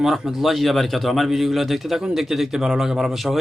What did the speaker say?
রহমতুল্লাহি ওয়া বারাকাতুহু। আমার ভিডিওগুলো দেখতে থাকুন, দেখতে দেখতে ভালো লাগে ভালোবাসা হয়ে।